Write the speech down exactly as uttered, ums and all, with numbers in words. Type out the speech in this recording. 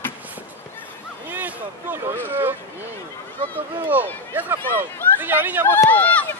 Nie, to Piotr, Piotr. Co to było? Jest Rafał! Linia, linia mocno!